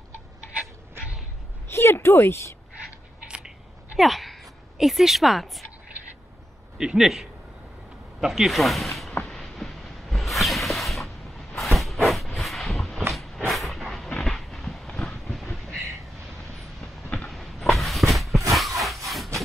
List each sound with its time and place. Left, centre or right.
1.7 s speech: left
3.3 s scissors: centre
4.0 s speech: centre
6.8 s a man's voice: centre
9.2 s a sound: centre
13.5 s vehicle: centre
17.3 s a sound: centre